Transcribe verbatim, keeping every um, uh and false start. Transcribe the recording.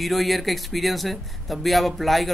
Zero year का experience है तब भी आप अप्लाई कर।